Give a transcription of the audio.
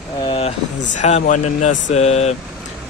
الزحام وان الناس.